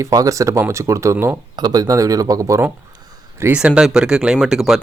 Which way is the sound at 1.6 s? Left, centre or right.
Right.